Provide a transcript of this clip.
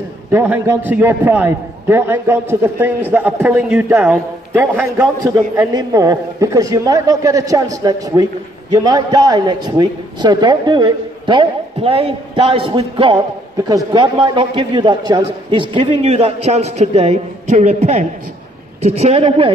Don't hang on to your pride. Don't hang on to the things that are pulling you down. Don't hang on to them anymore, because you might not get a chance next week. You might die next week. So don't do it. Don't play dice with God, because God might not give you that chance. He's giving you that chance today to repent, to turn away.